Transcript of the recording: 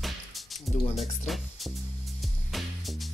Do one extra.